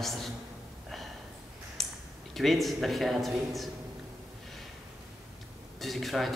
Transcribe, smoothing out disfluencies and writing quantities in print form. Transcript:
Luister. Ik weet dat jij het weet. Dus ik vraag het.